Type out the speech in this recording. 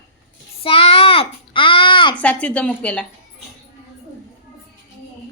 7, 8. સાત સીધો મૂક પેલા.